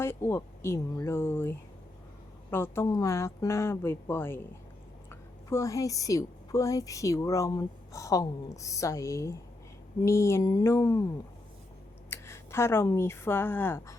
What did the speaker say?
อยอวบอิ่มเลย เราต้องมาร์กหน้าบ่อยๆ เพื่อให้ผิวเรามันผ่องใส เนียนนุ่ม ถ้าเรามีฝ้า